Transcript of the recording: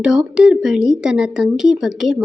Doctor ಬಳಿ ತನ್ನ ತಂಗಿ ಬಗ್ಗೆ.